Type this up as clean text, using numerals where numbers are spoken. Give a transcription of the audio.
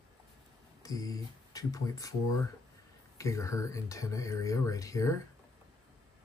The 2.4 gigahertz antenna area right here.